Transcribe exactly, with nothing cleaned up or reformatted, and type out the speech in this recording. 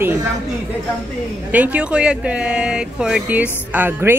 Say something, say something. Thank you, Kuya Greg, for this uh, great.